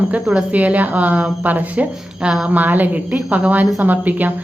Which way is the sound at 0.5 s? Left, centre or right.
Right.